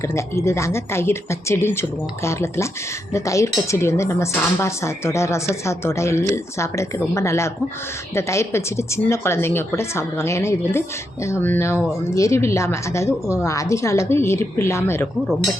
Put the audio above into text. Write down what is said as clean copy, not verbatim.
இதுதாங்க தயிர் பச்சடின்னு சொல்லுவோம் கேரளத்தில். இந்த தயிர் பச்சடி வந்து நம்ம சாம்பார் சாதத்தோட, ரச சாதத்தோட எல்லாம் சாப்பிடறதுக்கு ரொம்ப நல்லாயிருக்கும். இந்த தயிர் பச்சடி சின்ன குழந்தைங்க கூட சாப்பிடுவாங்க. ஏன்னா இது வந்து எரிவில்லாமல், அதாவது அதிக அளவு எரிப்பு இல்லாமல் இருக்கும். ரொம்ப.